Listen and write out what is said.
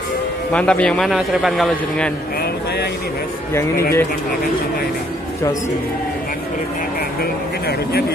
Mantap, yang mana Mas Repan kalau jenengan? Kalau saya ini, Mas. Yang ini, J. Depan belakang sama ini. Jos. Cuman kulitnya kandel, mungkin harusnya di